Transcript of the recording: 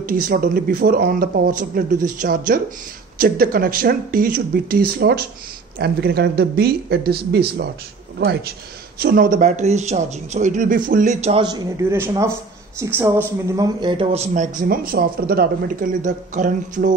T slot only. Before on the power supply to this charger, check the connection. T should be T slot, and we can connect the B at this B slot, right? So now the battery is charging. So it will be fully charged in a duration of 6 hours minimum, 8 hours maximum. So after that automatically the current flow